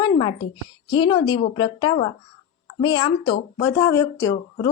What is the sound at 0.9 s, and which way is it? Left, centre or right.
Speech, centre.